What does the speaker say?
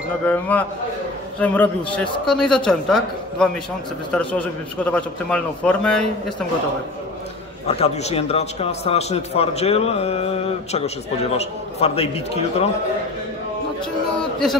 Nogę MMA, żebym robił wszystko, no i zacząłem, tak? 2 miesiące wystarczyło, żeby przygotować optymalną formę i jestem gotowy. Arkadiusz Jędraczka, straszny twardziel. Czego się spodziewasz? Twardej bitki jutro? Znaczy, no, jestem